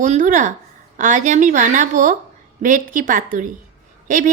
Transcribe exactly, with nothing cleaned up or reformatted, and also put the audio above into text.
বন্ধুরা, আজ আমি বানাবো ভেটকি পাতুরি। এই।